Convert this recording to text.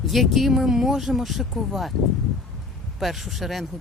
Який ми можемо шикувати. Першу шеренгу.